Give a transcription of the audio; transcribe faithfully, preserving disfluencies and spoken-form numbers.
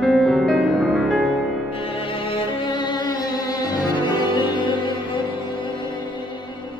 (no speech)